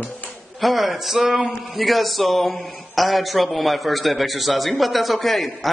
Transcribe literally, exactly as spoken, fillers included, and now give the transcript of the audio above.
Alright, so you guys saw I had trouble on my first day of exercising, but that's okay.